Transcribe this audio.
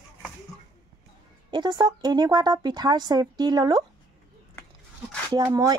এইটো চাওক, এনেকুৱা এটা পিঠাৰ শ্বেপ দি ল'লোঁ। এতিয়া মই।